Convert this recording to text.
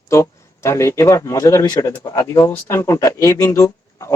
তো তাহলে এবার মজাদার বিষয়টা দেখো, আদি অবস্থান কোনটা? এ বিন্দু।